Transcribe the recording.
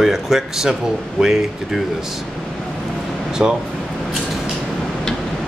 You a quick, simple way to do this. So.